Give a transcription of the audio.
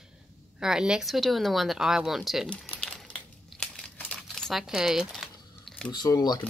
Alright, next we're doing the one that I wanted. It's like a... Looks sort of like a